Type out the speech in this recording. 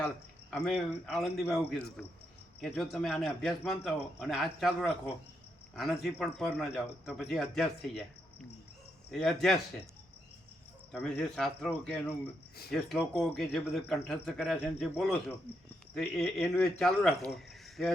અમે આળંદીમાં એવું કીધું હતું કે જો તમે આને અભ્યાસ માનતા હો અને આ જ ચાલુ રાખો, આનાથી પણ પર ન જાઓ તો પછી અધ્યાસ થઈ જાય. એ અધ્યાસ છે. તમે જે શાસ્ત્રો કે એનું જે શ્લોકો કે જે બધું કંઠસ્થ કર્યા છે અને જે બોલો છો તો એનું એ ચાલુ રાખો. તે.